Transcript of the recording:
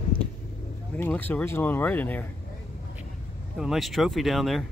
Everything looks original and right in here. Got a nice trophy down there.